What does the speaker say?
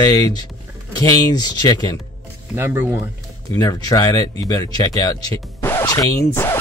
Rage, Cane's Chicken. Number one. If you've never tried it, you better check out Cane's.